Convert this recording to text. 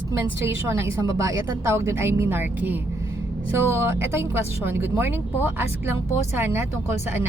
Menstruation ng isang babae at ang tawag dun ay menarche. So, ito yung question. Good morning po. Ask lang po sana tungkol sa anak.